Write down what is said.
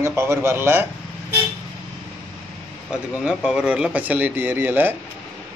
Power வரல, பார்த்துக்கோங்க. Power வரல, பச்சை லைட்டு எரியலை.